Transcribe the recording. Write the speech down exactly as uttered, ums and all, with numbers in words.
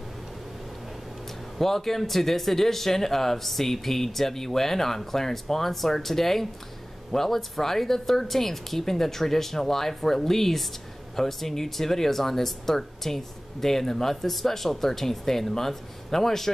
Welcome to this edition of C P W N. I'm Clarence Ponsler. Today, well, it's Friday the thirteenth, keeping the tradition alive for at least posting YouTube videos on this thirteenth day in the month, this special thirteenth day in the month. And I want to show